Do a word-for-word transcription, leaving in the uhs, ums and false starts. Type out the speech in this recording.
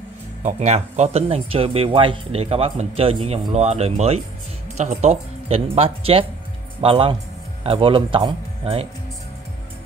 Ngọt ngào, có tính năng chơi bê quay để các bác mình chơi những dòng loa đời mới rất là tốt. Chỉnh bass treble, balance, à, volume tổng. Đấy.